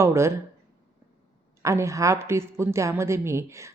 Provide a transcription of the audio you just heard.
Powder आणि half teaspoon त्यामध्ये मी.